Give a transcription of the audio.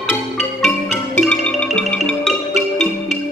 (no speech)